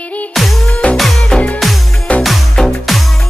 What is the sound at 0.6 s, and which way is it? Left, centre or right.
Music, left.